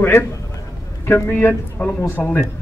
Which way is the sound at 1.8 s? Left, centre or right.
Left.